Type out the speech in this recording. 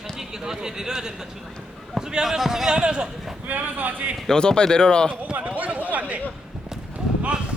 자신 있게 가서 내려야 된다. 수비하면서 수비하면서. 수비하면서 같이. 영서 빨리 내려라. 먹으면 안 돼. 거기서 먹으면 안 돼.